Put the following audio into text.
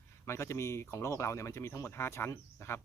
มันก็จะมีของโลกเราเนี่ยมันจะมีทั้งหมด 5 ชั้นนะครับ